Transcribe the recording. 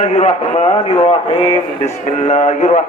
الرحمن الرحيم. بسم الله.